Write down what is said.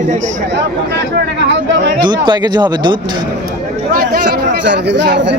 দুধ কয় কেজি হবে দুধ? 4 কেজি।